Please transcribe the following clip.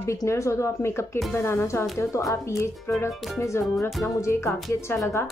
Beginners हो तो आप मेकअप किट बनाना चाहते हो तो आप ये प्रोडक्ट उसमें ज़रूर रखना, मुझे काफ़ी अच्छा लगा।